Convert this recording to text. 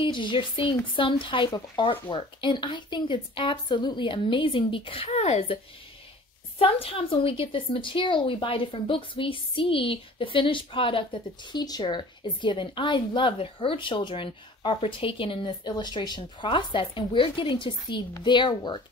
You're seeing some type of artwork. And I think it's absolutely amazing because sometimes when we get this material, we buy different books, we see the finished product that the teacher is given. I love that her children are partaking in this illustration process and we're getting to see their work.